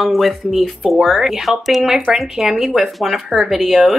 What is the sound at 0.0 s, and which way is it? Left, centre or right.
A woman's voice, centre.